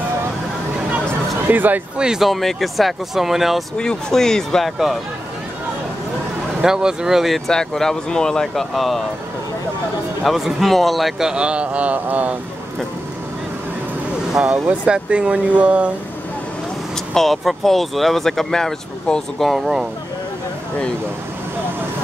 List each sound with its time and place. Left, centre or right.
1.5 s speech: right
2.0 s a man's voice: centre
2.2 s speech: centre
3.7 s speech: centre
6.6 s speech: centre
10.2 s a man's voice: centre; by 12.4 s right
14.4 s speech: right
17.1 s speech: centre
19.4 s speech: centre